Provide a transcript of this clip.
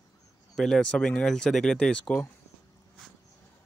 पहले सब एंगल से देख लेते हैं इसको।